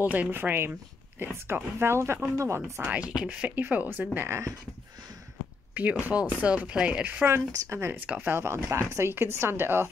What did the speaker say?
Fold-in frame. It's got velvet on the one side, you can fit your photos in there. Beautiful silver plated front, and then it's got velvet on the back, so you can stand it up.